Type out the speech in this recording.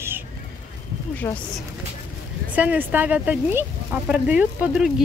Ужас. Цены ставят одни, а продают по другим.